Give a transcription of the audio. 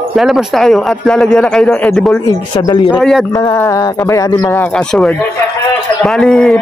Lalabas na kayo at lalagyan na kayo ng edible ink sa daliri. So ayan mga kabayani, mga kasword. Bali,